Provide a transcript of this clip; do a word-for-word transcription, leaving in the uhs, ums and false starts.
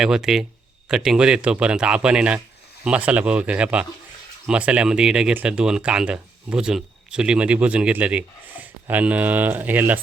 होते, कटिंग होते, तोपर्यंत आपण आहे ना मसाला पाहू. ह्या पा, मसाल्यामध्ये इडं घेतलं दोन कांदं भुजून, चुलीमध्ये भुजून घेतलं ते आणि हे.